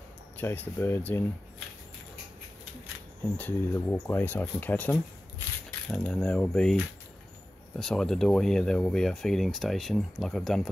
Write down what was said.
Chase the birds in into the walkway so I can catch them. And then there will be, beside the door here, there will be a feeding station like I've done for